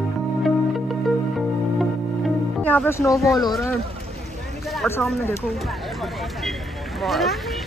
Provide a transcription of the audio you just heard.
यहाँ पे स्नोफॉल हो रहा है और सामने देखो।